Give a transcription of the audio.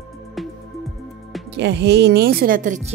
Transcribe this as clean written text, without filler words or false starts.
Jahe ini sudah tercium.